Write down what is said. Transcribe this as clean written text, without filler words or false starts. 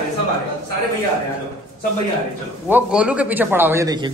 सब आ रहे हैं, सारे भैया आ रहे हैं, सब भैया आ रहे हैं, चलो। वो गोलू के पीछे पड़ा हुआ है, ये देखिए।